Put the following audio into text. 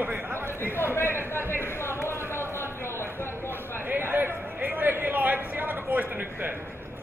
Niko pelkästään tee tilaa, molemmat jalat lantiolle. Ei tee tilaa, heti se jalka poista nyt.